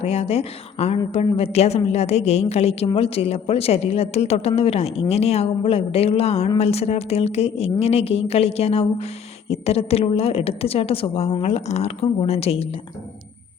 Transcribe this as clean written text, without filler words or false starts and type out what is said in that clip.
അറിയാതെ ആൺ പെൺ വ്യത്യാസമില്ലാതെ ഗെയിം കളിക്കുമ്പോൾ ചിലപ്പോൾ ശരീരത്തിൽ തൊട്ടെന്ന് വരാം. ഇങ്ങനെയാകുമ്പോൾ ഇവിടെയുള്ള ആൺ മത്സരാർത്ഥികൾക്ക് എങ്ങനെ ഗെയിം കളിക്കാനാവും? ഇത്തരത്തിലുള്ള എടുത്തുചാട്ട സ്വഭാവങ്ങൾ ആർക്കും ഗുണം ചെയ്യില്ല.